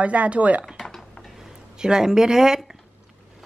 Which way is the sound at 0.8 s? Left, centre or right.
Centre.